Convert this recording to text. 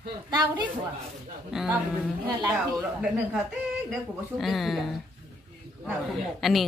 เต้าดิถั่ว เต้าเฮือนหลัง เต้า เดี๋ยวนึ่งข้าวเต๊ก เดี๋ยวกูบ่ชุบจักเทื่อ นั่งกูหมก อันนี้